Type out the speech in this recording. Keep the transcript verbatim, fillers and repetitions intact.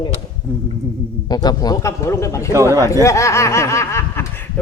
หกกับหัว หกกับหัวลงได้บัด เก้าได้บัดเนี่ย